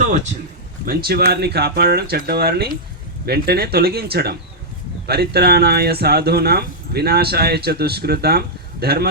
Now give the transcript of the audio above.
వచ్చింది. మంచివారిని కాపాడడం, చెడ్డవారిని వెంటనే తొలగించడం. పరిత్రాణాయ సాధూనాం వినాశాయ చ దుష్కృతాం ధర్మ.